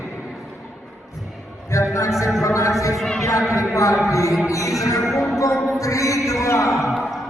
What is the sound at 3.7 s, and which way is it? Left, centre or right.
Speech, left.